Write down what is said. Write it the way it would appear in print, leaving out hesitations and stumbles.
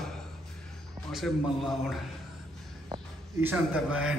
Vasemmalla on isäntäväen.